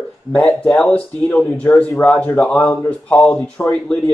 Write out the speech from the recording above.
Matt, Dallas, Dino, New Jersey, Roger, the Islanders, Paul, Detroit, Lydia,